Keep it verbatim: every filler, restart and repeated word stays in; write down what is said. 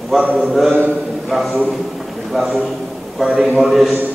What you learn in classroom, in the classroom, acquiring knowledge.